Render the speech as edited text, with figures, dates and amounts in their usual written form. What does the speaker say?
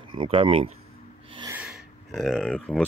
No caminho.